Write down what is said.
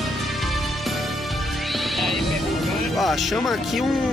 Ó, chama aqui um